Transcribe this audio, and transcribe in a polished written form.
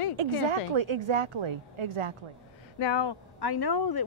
Exactly. Now, I know that